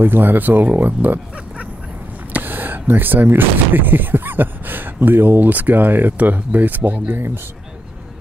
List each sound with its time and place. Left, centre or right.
0.0 s speech: right
2.3 s speech: right